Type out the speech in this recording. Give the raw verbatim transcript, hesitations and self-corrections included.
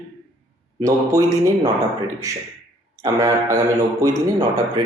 নব্বই দিনের নটা প্রেডিকশন। আমরা আগামী নব্বই দিনে নটা।